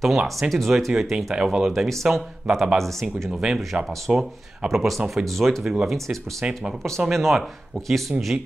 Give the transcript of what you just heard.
Então vamos lá, 118,80 é o valor da emissão, data base 5 de novembro, já passou. A proporção foi 18,26%, uma proporção menor, o que isso